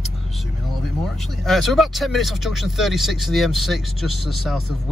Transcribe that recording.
Zoom in a little bit more actually. So we're about 10 minutes off junction 36 of the M6, just to the south of